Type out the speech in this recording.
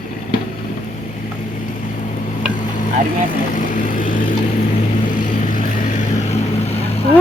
அருமையாக.